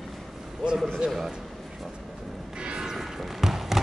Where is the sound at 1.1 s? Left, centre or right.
Centre.